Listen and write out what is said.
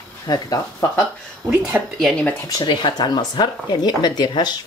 هكذا فقط. واللي تحب يعني ما تحبش الريحة تاع المزهر يعني ما ديرهاش.